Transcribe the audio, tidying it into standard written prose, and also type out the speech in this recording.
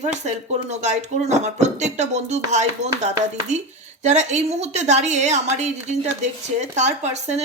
Help করুন ও guide করুন আমার প্রত্যেকটা বন্ধু, ভাই, বোন, দাদা, দিদি যারা এই মুহূর্তে দাঁড়িয়ে আমার এই রিডিংটা দেখছে, তার পার্সনের।